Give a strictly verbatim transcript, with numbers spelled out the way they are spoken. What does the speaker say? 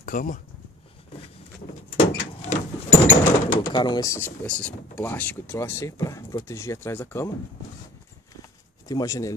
Cama. Colocaram esses, esses plásticos troço aí pra proteger atrás da cama. Tem uma janelinha.